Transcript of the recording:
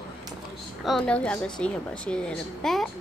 I don't know if y'all can see her, but she's in the back.